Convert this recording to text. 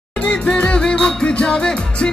नींदर भी मुक जावे।